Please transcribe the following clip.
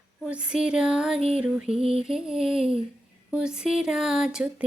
ಉಸಿರಾಗಿರು ಹೀಗೆ ಉಸಿರ ಜೊತೆ.